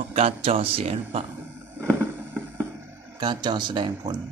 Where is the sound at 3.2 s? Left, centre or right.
Right.